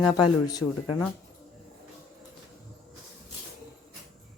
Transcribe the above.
തേങ്ങാപ്പാൽ ഒഴിച്ചു കൊടുക്കണം.